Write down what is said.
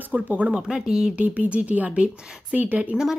School போகணும் அப்படின்னா TET, PGTRB, CTET இந்த மாதிரி.